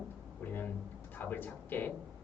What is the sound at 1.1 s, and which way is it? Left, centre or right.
Speech, left.